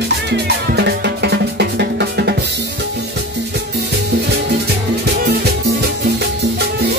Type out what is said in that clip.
(no speech)